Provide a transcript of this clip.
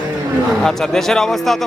আচ্ছা, দেশের অবস্থা তো।